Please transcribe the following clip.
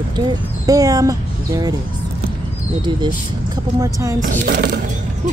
Dirt, bam, there it is. I'm gonna do this a couple more times here.